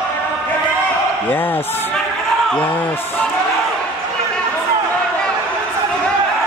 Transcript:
Yes. Yes.